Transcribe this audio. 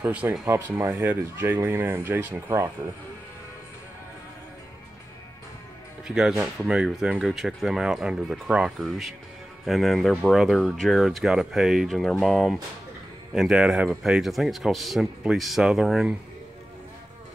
First thing that pops in my head is Jaylena and Jason Crocker. If you guys aren't familiar with them, go check them out under the Crockers. And then their brother Jared's got a page, and their mom and dad have a page. I think it's called Simply Southern.